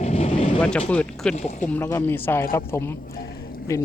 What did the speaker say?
มีวัชพืชขึ้นปกคลุมแล้วก็มีทรายทับถม ดิน